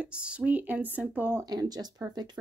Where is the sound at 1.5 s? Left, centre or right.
Right.